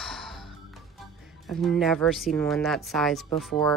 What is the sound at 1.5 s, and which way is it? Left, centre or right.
Speech, centre.